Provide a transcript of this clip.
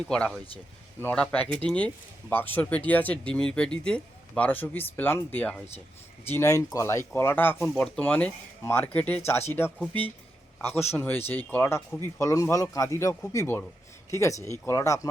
করা হয়েছে। নটা প্যাকেটিংয়ে বাক্সর পেটি আছে, ডিমির পেটিতে 1200 পিস প্ল্যান দেওয়া হয়েছে। G9 কলা, এই কলাটা এখন বর্তমানে মার্কেটে চাষিরা খুবই আকর্ষণ হয়েছে। এই কলাটা খুবই ফলন ভালো, কাঁদিটাও খুবই বড়, ঠিক আছে। এই কলাটা আপনার।